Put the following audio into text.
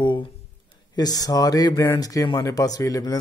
ये सारे ब्रांड्स के हमारे पास अवेलेबल हैं।